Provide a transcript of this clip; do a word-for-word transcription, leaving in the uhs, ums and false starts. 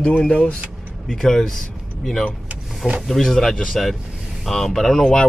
Doing those because, you know, for the reasons that I just said. Um, but I don't know why.